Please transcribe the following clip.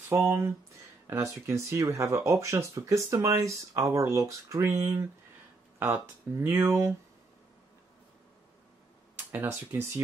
Phone, and as you can see, we have options to customize our lock screen, add new, and as you can see,